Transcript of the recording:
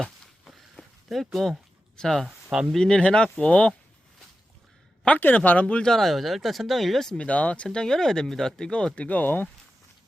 됐고, 자, 반비닐 해놨고, 밖에는 바람 불잖아요. 자, 일단 천장 열렸습니다. 천장 열어야 됩니다. 뜨거워, 뜨거워.